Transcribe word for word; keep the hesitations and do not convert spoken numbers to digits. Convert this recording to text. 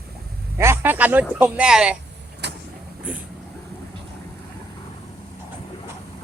คันนู้นจมแน่เลย